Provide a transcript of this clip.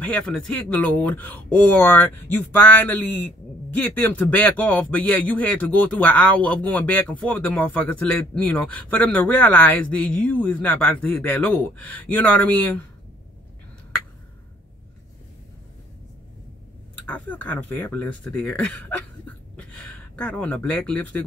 Having to take the load, or you finally get them to back off, but yeah, you had to go through an hour of going back and forth with the motherfuckers to let, you know, for them to realize that you is not about to take that load. You know what I mean? I feel kind of fabulous today. Got on a black lipstick.